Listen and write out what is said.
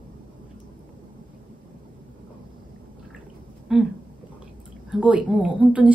うん。すごい、もう本当に。